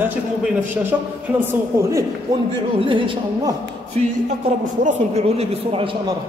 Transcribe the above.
الهاتف المبينة في الشاشة، حنا نسوقوه ليه ونبيعوه ليه ان شاء الله في أقرب الفرص، ونبيعوه ليه بسرعة ان شاء الله.